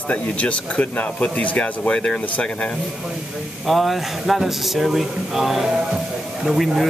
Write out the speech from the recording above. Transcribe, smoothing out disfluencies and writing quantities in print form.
That you just could not put these guys away there in the second half? Not necessarily. We knew